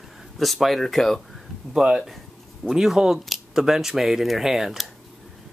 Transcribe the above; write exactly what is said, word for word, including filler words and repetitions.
The Spyderco. But when you hold the Benchmade in your hand,